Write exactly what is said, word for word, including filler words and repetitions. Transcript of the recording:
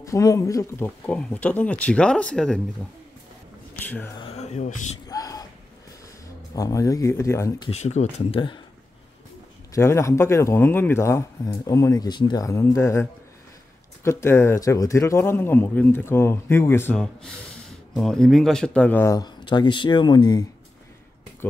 부모 믿을 것도 없고 어쩌든가 지가 알아서 해야 됩니다. 자, 요씨가 아마 여기 어디 안 계실 것 같은데 제가 그냥 한 바퀴 도는 겁니다. 예, 어머니 계신데 아는데 그때 제가 어디를 돌았는가 모르겠는데 그 미국에서 어, 이민 가셨다가 자기 시어머니 그